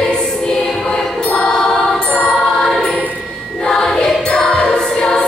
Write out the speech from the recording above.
Песни мы плакали, на гитару.